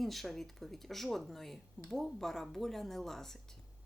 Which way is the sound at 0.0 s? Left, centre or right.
Centre.